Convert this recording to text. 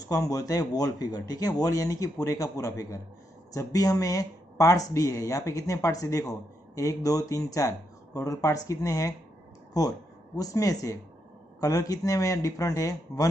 उसको हम बोलते हैं वोल फिगर, ठीक है। वोल यानी कि पूरे का पूरा फिगर। जब भी हमें पार्ट्स दिए है, यहाँ पे कितने पार्ट्स है देखो, 1 2 3 4, टोटल पार्ट्स कितने हैं 4, उसमें से कलर कितने में डिफरेंट है, 1।